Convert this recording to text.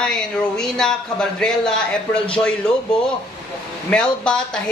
Rowena Cabaldrela, April Joy Lobo, Melba.